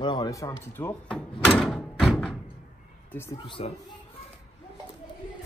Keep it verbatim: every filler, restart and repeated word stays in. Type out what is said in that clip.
Voilà, on va aller faire un petit tour. Tester tout ça.